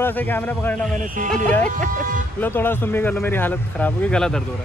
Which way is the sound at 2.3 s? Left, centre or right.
Centre.